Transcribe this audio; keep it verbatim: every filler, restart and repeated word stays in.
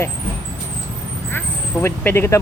Pwede, pwede kita.